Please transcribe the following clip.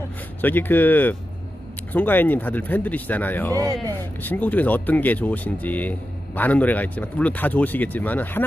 저기 그 송가인님 다들 팬들이시잖아요. 네. 그 신곡 중에서 어떤 게 좋으신지, 많은 노래가 있지만 물론 다 좋으시겠지만 하나.